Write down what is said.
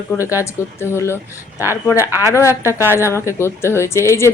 করে কাজ করতে হলো। তারপরে আরও একটা কাজ আমাকে করতে হয়েছে, এই যে।